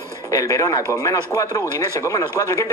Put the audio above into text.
El Verona con menos 4, Udinese con menos 4. ¿Quién te